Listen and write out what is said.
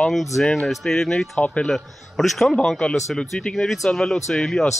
Քամու ձենը, այս տերևների թափելը, որ ինչքան բան կա լսելու, ծիտիկների ծլվլոցը էլի։